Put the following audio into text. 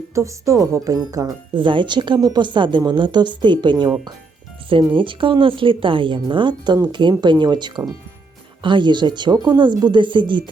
Товстого пенька. Зайчика ми посадимо на товстий пеньок. Синичка у нас літає над тонким пеньочком. А їжачок у нас буде сидіти.